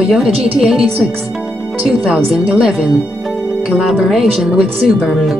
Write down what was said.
Toyota GT86, 2011. Collaboration with Subaru.